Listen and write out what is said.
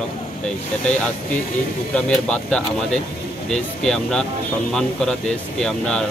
তাই সেটাই আজকে এই প্রোগ্রামের বার্তা, আমাদের দেশকে আমরা সম্মান করা, দেশকে আমরা।